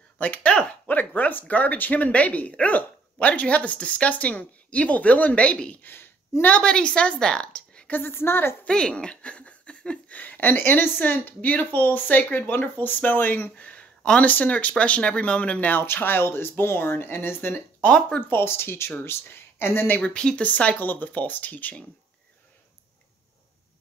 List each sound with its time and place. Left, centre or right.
0.2 s speech: left
6.4 s a woman's voice: centre
7.9 s speech: left
8.6 s speech: centre
15.8 s speech: left
17.7 s speech: centre
18.3 s speech: left
20.0 s speech: centre